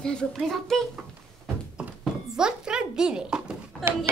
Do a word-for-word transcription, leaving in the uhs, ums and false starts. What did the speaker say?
Je vais vous présenter votre dîner.